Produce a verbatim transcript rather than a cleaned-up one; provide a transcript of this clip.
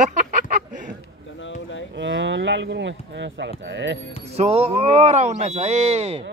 लाल गुरुङ स्वागत छ है। सोह्र उन्नाइस है।